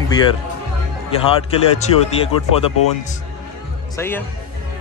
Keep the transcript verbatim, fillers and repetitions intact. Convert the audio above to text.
Beer, ये heart के लिए अच्छी होती है, good for the bones. सही है।